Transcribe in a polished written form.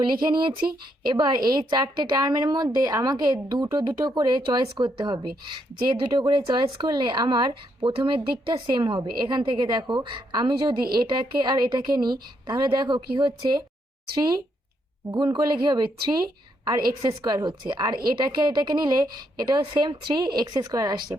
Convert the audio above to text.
লিখে নিয়েছি। এবার এই চারটে টার্মের মধ্যে আমাকে দুটো দুটো করে চয়েস করতে হবে। যে দুটো করে চয়েস করলে আমার প্রথমের দিকটা সেম হবে। এখান থেকে দেখো, আমি যদি এটাকে আর এটাকে নিই, তাহলে দেখো কি হচ্ছে, 3 গুণ করলে কী হবে, 3 আর এক্স স্কোয়ার হচ্ছে। আর এটাকে আর এটাকে নিলে এটাও same 3 x square আসছে।